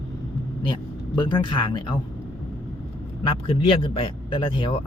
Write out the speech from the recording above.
เนี่ย เบิ่งทางข้างเนี่ย เอา นับขึ้นเรียงขึ้นไปแต่ละแถว